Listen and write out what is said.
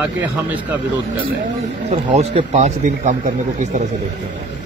के हम इसका विरोध कर रहे हैं। सर, हाउस के 5 दिन काम करने को किस तरह से देखते हैं?